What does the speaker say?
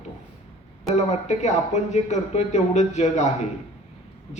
आपल्याला वाटतं की आपण जे करतोय तेवढंच जग आहे.